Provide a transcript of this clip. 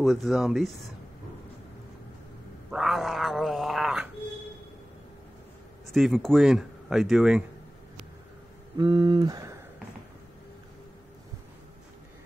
With zombies. Steve McQueen, how you doing?